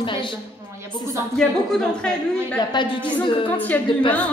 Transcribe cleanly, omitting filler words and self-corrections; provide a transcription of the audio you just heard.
Il y a beaucoup d'entraide. Il y a beaucoup d'entraide, oui. Il n'y a pas du tout Disons que quand il y a de l'humain,